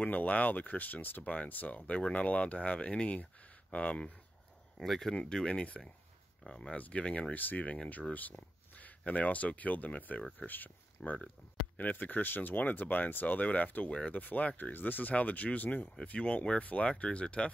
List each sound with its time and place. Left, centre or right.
0.0 s speech: left
4.7 s speech: centre
5.5 s speech: left
7.3 s speech: left
11.0 s speech: left
11.7 s speech: left
13.8 s speech: left
14.2 s speech: left